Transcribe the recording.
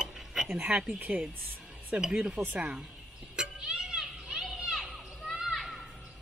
And happy kids. It's a beautiful sound.